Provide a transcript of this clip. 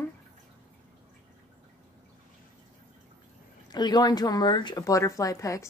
Are you going to emerge a butterfly pecs?